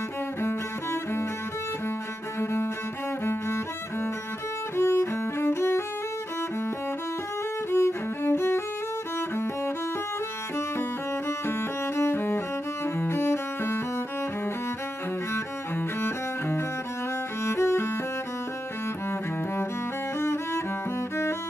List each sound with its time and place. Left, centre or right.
2.4 s cello: left
3.3 s music: left
4.7 s cello: left
7.7 s music: left
10.8 s cello: left
16.0 s cello: left
17.5 s cello: left
20.2 s cello: left